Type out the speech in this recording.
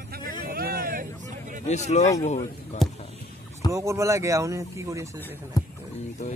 এই স্লো বহুত কথা। স্ল' কৰিব লাগে, আপুনি কি কৰি আছে এখানে? তো।